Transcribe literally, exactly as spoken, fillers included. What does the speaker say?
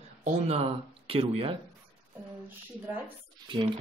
Ona kieruje. Uh, she drives. Pięknie.